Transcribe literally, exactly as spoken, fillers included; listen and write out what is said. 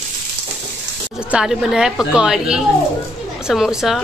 सारे बना है पकौड़ी, समोसा।